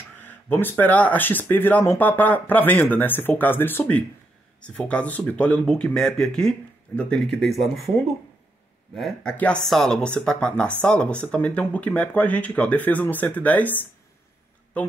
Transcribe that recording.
Vamos esperar a XP virar a mão para venda, né? Se for o caso dele subir. Se for o caso de subir. Tô olhando o Bookmap aqui, ainda tem liquidez lá no fundo, né? Aqui a sala, você tá na sala, você também tem um Bookmap com a gente aqui, ó. Defesa no 110. Então,